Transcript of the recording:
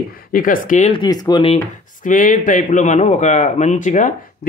ఇక స్కేల్ తీసుకొని స్క్వేర్ టైప్లో మనం ఒక మంచిగా.